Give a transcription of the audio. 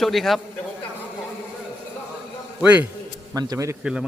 ชคดีครับ อุ้ย มันจะไม่ได้คืนแล้วมั้ง.